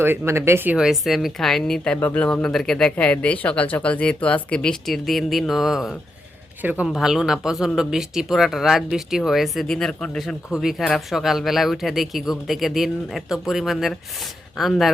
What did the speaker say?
মানে বেশি হয়েছে, আমি খাইনি, তাই ভাবলাম আপনাদেরকে দেখায় দিই। সকাল সকাল যেহেতু আজকে বৃষ্টির দিন, দিনও সেরকম ভালো না, প্রচণ্ড বৃষ্টি, পুরাটা রাত বৃষ্টি হয়েছে, দিনের কন্ডিশন খুবই খারাপ। সকালবেলা উঠে দেখি ঘুম থেকে দিন এত পরিমাণের আন্ধার।